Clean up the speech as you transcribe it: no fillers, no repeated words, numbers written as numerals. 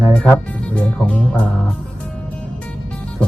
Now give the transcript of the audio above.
ไงนะครับเหรียญของ สม